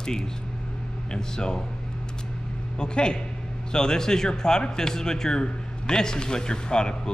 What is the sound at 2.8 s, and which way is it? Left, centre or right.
Speech, left.